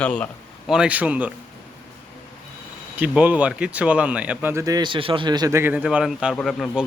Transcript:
মাশাআল্লাহ, অনেক সুন্দর। কি বলবো আর কিচ্ছু বলার নাই। আপনার যদি এসে সরাসরি এসে দেখে নিতে পারেন, তারপরে আপনার বলতে।